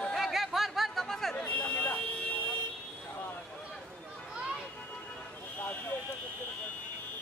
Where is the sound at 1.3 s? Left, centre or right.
Left.